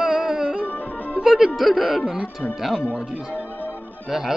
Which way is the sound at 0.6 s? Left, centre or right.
Left.